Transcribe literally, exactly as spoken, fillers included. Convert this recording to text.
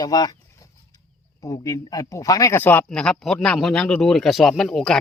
แต่ว่า ปลูกดินเอ่อปลูกผักในกระสอบนะครับหดน้ำหดหยังดูๆนี่กระสอบมันโอกาส